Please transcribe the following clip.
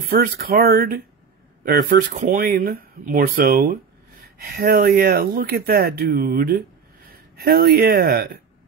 First card, or first coin, more so. Hell yeah, look at that, dude. Hell yeah.